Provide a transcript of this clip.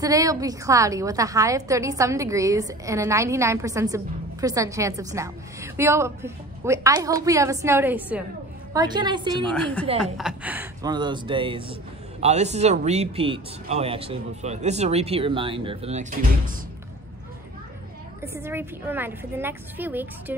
Today will be cloudy with a high of 37 degrees and a 99% chance of snow. I hope we have a snow day soon. Why can't I say anything today? It's one of those days. This is a repeat. Oh, yeah, actually, this is a repeat reminder for the next few weeks. This is a repeat reminder for the next few weeks. Do